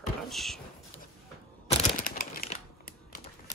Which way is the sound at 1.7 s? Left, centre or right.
Left.